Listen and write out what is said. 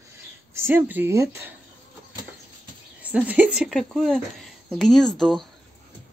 Всем привет! Смотрите, какое гнездо.